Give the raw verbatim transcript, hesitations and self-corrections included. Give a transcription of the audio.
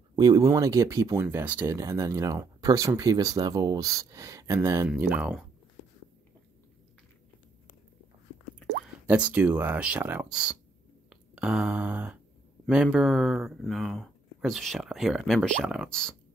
We, we wanna get people invested, and then, you know, perks from previous levels, and then, you know, let's do, uh, shoutouts. Uh, member, no, where's the shoutout? Here, member shoutouts.